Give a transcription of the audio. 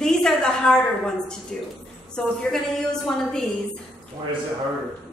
These are the harder ones to do. So if you're going to use one of these. Why is it harder?